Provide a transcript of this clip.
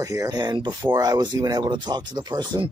Here. And before I was even able to talk to the person,